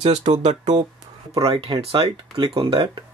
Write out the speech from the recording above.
Just on the top right hand side, click on that.